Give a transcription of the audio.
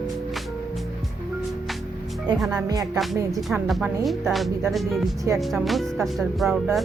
এখানে আমি 1 কাপ নিয়েছি ঠান্ডা পানি, তার ভিতরে দিয়ে দিচ্ছি 1 চামচ কাস্টার্ড পাউডার।